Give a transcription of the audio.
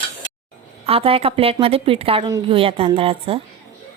आता एका प्लेटमध्ये पीठ काढून घेऊया तांदळाचं.